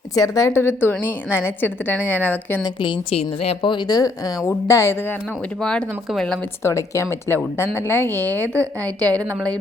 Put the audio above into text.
ചെറുതായിട്ടൊരു തുണി നനച്ചെടുത്തിട്ടാണ് ഞാൻ അതൊക്കെ ഒന്ന് ക്ലീൻ ചെയ്യുന്നത്. അപ്പോൾ ഇത് വുഡായത് കാരണം ഒരുപാട് നമുക്ക് വെള്ളം വെച്ച് തുടയ്ക്കാൻ പറ്റില്ല. വുഡെന്നല്ല, ഏത് ഐറ്റമായാലും നമ്മൾ ഈ